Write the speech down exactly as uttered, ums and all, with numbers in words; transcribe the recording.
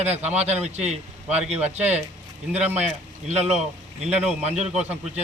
సమాచారం ఇచ్చి వారికి వచ్చే ఇందిరమ్మ ఇళ్లలో ఇళ్లను మంజూరు కోసం కృషి.